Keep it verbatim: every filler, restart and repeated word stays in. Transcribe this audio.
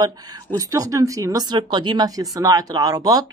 واستخدم في مصر القديمة في صناعة العربات.